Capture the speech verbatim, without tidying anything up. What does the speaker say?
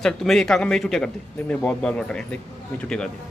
चल तू मेरी एक काम कर, मेरी चुटिया कर दे। देख मेरे बहुत बाल बढ़ रहे हैं, देख मेरी चुटिया कर दे।